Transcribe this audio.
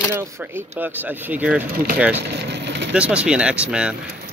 You know, for $8, I figured, who cares? This must be an X-Man.